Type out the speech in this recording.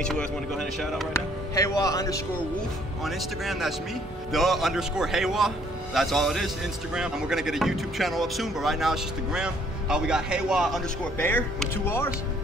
You guys want to go ahead and shout out right now? Hewa underscore Wolf on Instagram, that's me. The underscore Hewa, that's all it is, Instagram. And we're gonna get a YouTube channel up soon, but right now it's just the gram. We got Hewa underscore Bear with 2 R's.